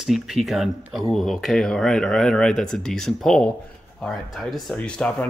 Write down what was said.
Sneak peek on, oh, okay, all right, all right, all right. That's a decent pull. All right, Titus, are you stopped on?